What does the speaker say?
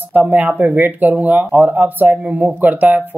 तब मैं यहाँ पे वेट करूंगा और अप साइड में मूव करता है।